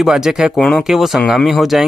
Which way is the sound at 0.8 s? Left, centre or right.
Centre.